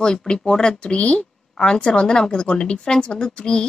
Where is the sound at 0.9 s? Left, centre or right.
Left.